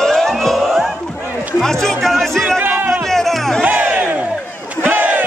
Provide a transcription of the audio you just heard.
Azúcar, decía la compañera.